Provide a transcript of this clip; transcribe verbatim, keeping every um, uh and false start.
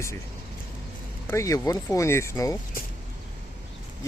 అరే, ఎవరిని ఫోన్ చేసినావు?